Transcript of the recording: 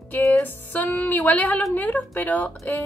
Que son iguales a los negros, pero